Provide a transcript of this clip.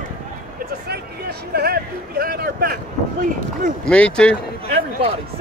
It's a safety issue to have you behind our back. Please move. Me too. Everybody.